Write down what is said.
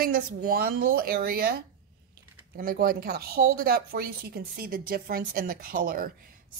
This one little area, and I'm going to go ahead and kind of hold it up for you so you can see the difference in the color.